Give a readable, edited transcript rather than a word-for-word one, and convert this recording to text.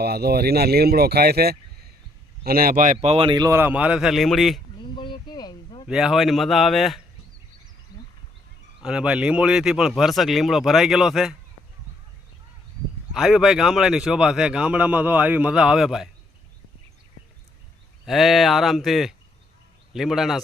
તો રીના લીમડો ખાય છે અને ભાઈ પવન હિલોરા મારે છે લીમડી. બેહવાની મજા આવે. અને ભાઈ લીંબોળીથી પણ ભરસક લીમડો ભરાઈ ગયેલો છે. આવી ભાઈ ગામડાની શોભા છે. ગામડામાં તો આવી મજા આવે ભાઈ. હે આરામથી લીમડાના.